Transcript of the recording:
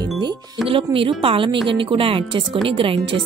ఇందులోకి మీరు పాలమీగని కూడా యాడ్ చేసుకొని గ్రైండ్.